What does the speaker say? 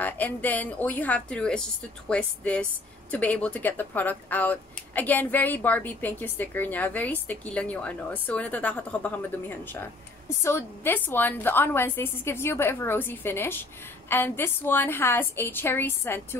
And then all you have to do is just to twist this to be able to get the product out. Again, very Barbie pink yung sticker niya. Very sticky lang yung ano. So, natatakot ako baka madumihan siya. So, this one, the On Wednesdays, this gives you a bit of a rosy finish. And this one has a cherry scent to